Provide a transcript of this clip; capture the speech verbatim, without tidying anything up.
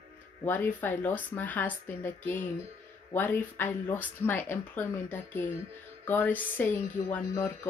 What if I lost my husband again? What if I lost my employment again? God is saying you are not going.